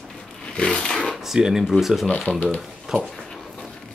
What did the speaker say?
Okay, see any bruises or not from the top.